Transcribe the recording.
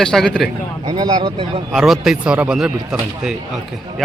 ಎಷ್ಟಾಗುತ್ತೆ ರೀ? ಆಮೇಲೆ 65 ಬಂದು. 65,000 ಬಂದರೆ ಬಿಡ್ತಾರಂತೆ. ಓಕೆ.